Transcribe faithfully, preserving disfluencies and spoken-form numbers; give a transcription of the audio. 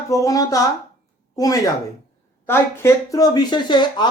প্রবণতা কমে যাবে। তাই ক্ষেত্র বিশেষে।